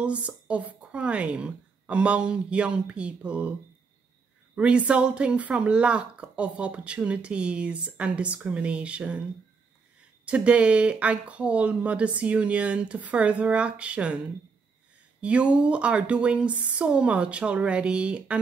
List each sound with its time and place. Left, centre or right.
0.0 s speech: centre
4.6 s speech: centre
10.2 s speech: centre
15.1 s speech: centre